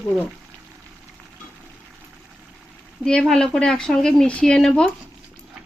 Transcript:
গুঁড়ো দিয়ে ভালো করে একসঙ্গে মিশিয়ে নেব।